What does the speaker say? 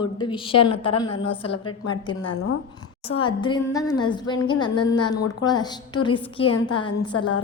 ದೊಡ್ಡ ವಿಷಯ ಅನ್ನೋ ಥರ ನಾನು ಸೆಲೆಬ್ರೇಟ್ ಮಾಡ್ತೀನಿ ನಾನು. ಸೊ ಅದರಿಂದ ನನ್ನ ಹಸ್ಬೆಂಡ್ಗೆ ನನ್ನನ್ನು ನೋಡ್ಕೊಳ್ಳೋದು ಅಷ್ಟು ರಿಸ್ಕಿ ಅಂತ ಅನಿಸಲ್ಲ.